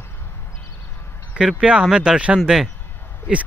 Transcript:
कृपया हमें दर्शन दें। इस।